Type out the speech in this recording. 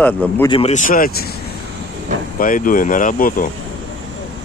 Ладно, будем решать. Пойду я на работу.